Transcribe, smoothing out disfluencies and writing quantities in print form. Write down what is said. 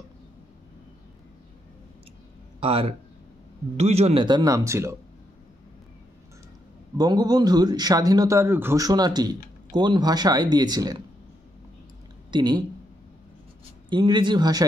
আর দুইজন নেতার নাম ছিল। বঙ্গবন্ধুর স্বাধীনতার ঘোষণাটি কোন ভাষায় দিয়েছিলেন? তিনি ইংরেজি ভাষায়।